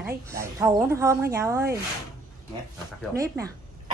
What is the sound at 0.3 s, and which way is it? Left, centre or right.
Speech, centre.